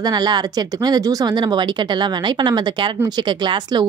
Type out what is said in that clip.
நல்லா அரைச்சி எடுத்துக்கணும். இந்த ஜூஸை வந்து நம்ம வடிகட்டெல்லாம் வேணாம். இப்போ நம்ம இந்த கேரட் மில்க் ஷேக்கை கிளாஸில்.